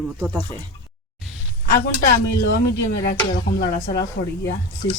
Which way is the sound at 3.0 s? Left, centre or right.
Left.